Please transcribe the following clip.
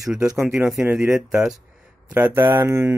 Sus dos continuaciones directas tratan